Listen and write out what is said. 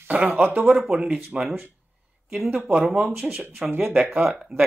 অত বড় পণ্ডিত মানুষ, কিন্তু পরমহংসের সঙ্গে দেখা।